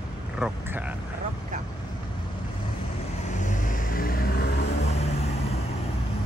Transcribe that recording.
Rocca. Rocca.